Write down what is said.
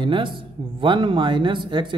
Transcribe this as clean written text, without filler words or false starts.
Minus 1 minus x.